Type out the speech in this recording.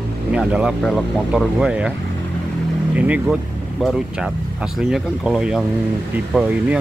Ini adalah pelek motor gue ya. Ini gue baru cat. Aslinya kan kalau yang tipe ini.